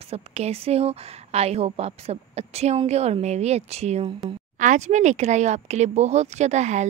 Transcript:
सब कैसे हो? I hope आप सब अच्छे होंगे और मैं भी अच्छी हूँ। आज मैं लेकर आई हूँ आपके लिए बहुत ज़्यादा हेल्दी।